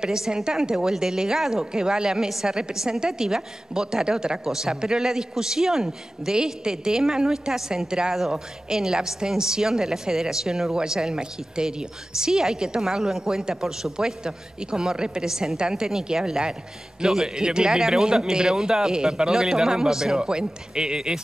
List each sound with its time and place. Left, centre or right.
0.0 s a woman's voice: centre